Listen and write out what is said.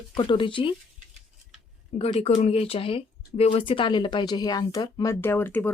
कटोरीची घडी करून घ्यायची आहे. व्यवस्थित आलेलं पाहिजे हे अंतर मध्यावरती.